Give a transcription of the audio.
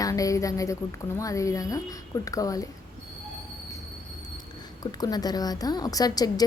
ఏ విధంగా అయితే కుట్టుకున్నామో అదే విధంగా కుట్టుకోవాలి. కుట్టుకున్న తర్వాత ఒకసారి చెక్.